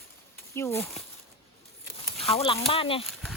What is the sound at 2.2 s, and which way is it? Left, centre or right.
Speech, centre.